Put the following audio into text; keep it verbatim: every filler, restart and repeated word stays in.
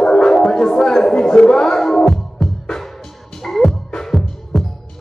Понеслась диджей Бар.